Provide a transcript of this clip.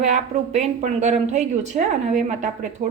હવે આપણું પેન પણ ગરમ થઈ ગયું છે અને હવે એમાં આપણે થોડું